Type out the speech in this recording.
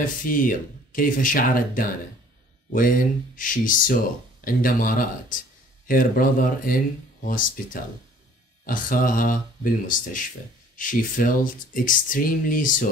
Feel، كيف شعرت دانا؟ When she saw، عندما رأت، her brother in hospital، أخاها بالمستشفى. She felt extremely sorry.